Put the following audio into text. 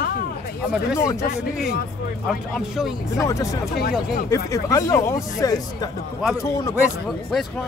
I'm addressing what you're doing. I'm showing You're not addressing I'm showing your game. If Allah says that the Torah and the Gospel, Where's Quran?